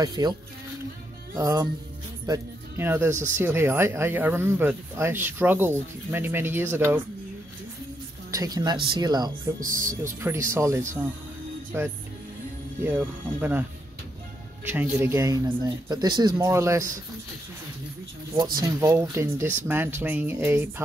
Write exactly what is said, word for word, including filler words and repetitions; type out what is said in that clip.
I feel. Um, but you know, there's a seal here. I, I, I remember I struggled many, many years ago taking that seal out. It was it was pretty solid. So, but you know, I'm gonna change it again and there. But this is more or less what's involved in dismantling a